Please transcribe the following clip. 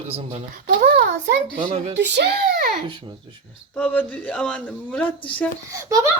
Kızım bana. Baba sen Bana ver. Düşer. Düşmez düşmez. Baba aman Murat düşer. Baba.